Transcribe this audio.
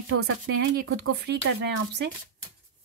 हो सकते हैं, ये खुद को फ्री कर रहे हैं आपसे।